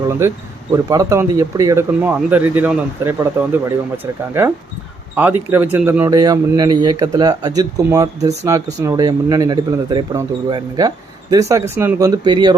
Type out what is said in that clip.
வந்து ஒரு படத்தை வந்து எப்படி எடுக்கணுமோ அந்த ரீதியில் வந்து அந்த திரைப்படத்தை வந்து வடிவமைச்சிருக்காங்க. ஆதிக் ரவிச்சந்திரனுடைய முன்னணி இயக்கத்தில் அஜித்குமார், திரிஷா கிருஷ்ணனுடைய முன்னணி நடிப்பில் இந்த திரைப்படம் வந்து உருவாயிருந்துங்க. திரிஷா கிருஷ்ணனுக்கு வந்து பெரிய